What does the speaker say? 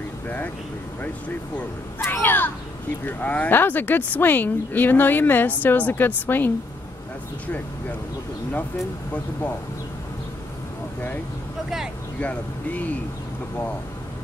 Bring it back and bring it right straight forward. Keep your eye. That was a good swing. Even though you missed, it was a good swing. That's the trick. You got to look at nothing but the ball. Okay? Okay. You got to be the ball.